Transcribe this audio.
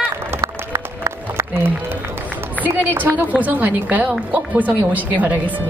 네. 시그니처도 보성 가니까요. 꼭 보성에 오시길 바라겠습니다.